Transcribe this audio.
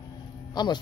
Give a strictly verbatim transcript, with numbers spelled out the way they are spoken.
I must